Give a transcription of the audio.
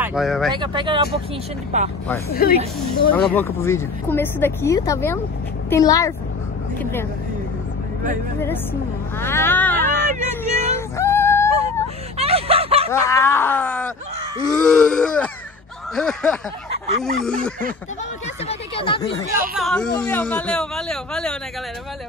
Vai, vai, vai. Pega a boquinha enchendo de barro. Vai. Abre a boca pro vídeo. Começo daqui, tá vendo? Tem larva aqui dentro. Vai ver assim, ó. Ai, meu Deus. Ah! Você falou que você vai ter que andar no Meu, valeu, valeu, valeu, valeu, né, galera? Valeu.